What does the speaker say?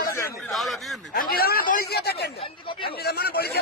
Aunty දාලා තියෙන්නේ. Aunty දාන පොලිසියත් එක්ක එන්න. ඇන්ටි දාන පොලිසිය.